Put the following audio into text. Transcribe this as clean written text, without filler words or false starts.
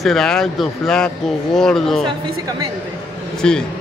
Era alto, flaco, gordo. O sea, físicamente. Sí.